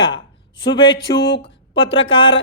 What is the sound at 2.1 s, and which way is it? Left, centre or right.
Speech, centre.